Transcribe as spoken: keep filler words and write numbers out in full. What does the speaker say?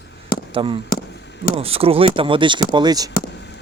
Там, ну, скруглить, там водички полить.